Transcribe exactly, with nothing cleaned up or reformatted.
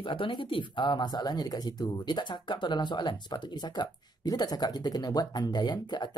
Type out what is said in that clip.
Atau negatif? Ah, masalahnya dekat situ. Dia tak cakap tau dalam soalan. Sepatutnya dia cakap. Bila tak cakap, kita kena buat andaian ke atas.